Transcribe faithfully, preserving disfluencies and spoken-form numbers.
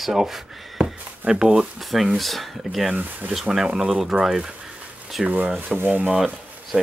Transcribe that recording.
Self. I bought things again. I just went out on a little drive to uh, to Walmart.